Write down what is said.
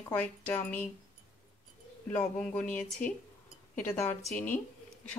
কয়েকটা আমি লবঙ্গ নিয়েছি, এটা দারচিনি।